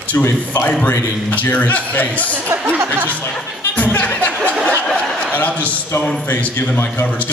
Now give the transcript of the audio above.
To a vibrating Jared's face. It's just like, and I'm just stone-faced giving my coverage.